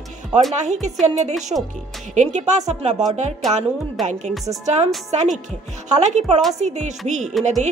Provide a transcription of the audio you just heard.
और ना ही किसी अन्य देशों की। इनके पास अपना बॉर्डर, कानून, बैंकिंग सिस्टम, सैनिक है। हालांकि पड़ोसी देश भी इन्हें देश।